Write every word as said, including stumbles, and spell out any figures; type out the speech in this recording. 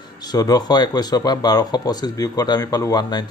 চৈধ্যশ একৈছৰ পৰা বাৰশ পঁচিছ বিয়োগ কৰোঁতে আমি পালোঁ ওৱান নাইণ্টি।